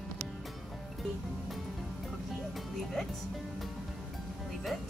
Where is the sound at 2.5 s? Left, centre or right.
Centre.